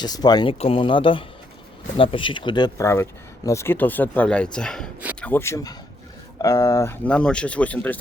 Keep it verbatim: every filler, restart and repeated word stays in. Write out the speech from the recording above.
Спальник, кому надо, напишіть, куди відправити. Носки, то все відправляється. В общем, е, на нуль шістдесят вісім.